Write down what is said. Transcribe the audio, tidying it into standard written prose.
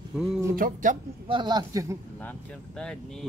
ឈប់ចាប់បាទឡានជើង ឡានជើងតែនេះ។